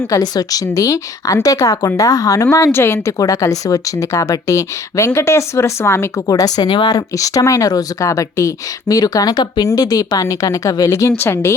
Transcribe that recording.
కలిసి వచ్చింది. అంతేకాకుండా హనుమాన్ జయంతి కూడా కలిసి వచ్చింది కాబట్టి వెంకటేశ్వర స్వామికి కూడా శనివారం ఇష్టమైన రోజు కాబట్టి మీరు కనుక పిండి దీపాన్ని కనుక వెలిగించండి.